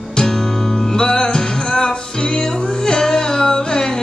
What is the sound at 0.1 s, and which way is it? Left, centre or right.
Music, centre.